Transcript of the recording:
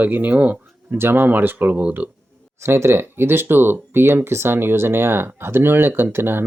ನೀವು ಜಮಾ ಮಾಡಿಸ್ಕೊಳ್ಬಹುದು. ಸ್ನೇಹಿತರೆ, ಇದಿಷ್ಟು PM Kisan ಯೋಜನೆಯ 17ನೇ ಕಂತಿನ ಹಣ.